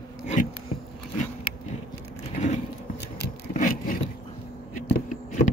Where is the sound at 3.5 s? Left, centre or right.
Left.